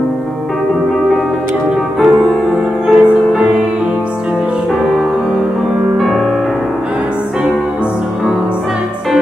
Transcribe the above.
And the moon rides the waves to the shore. A single soul sets.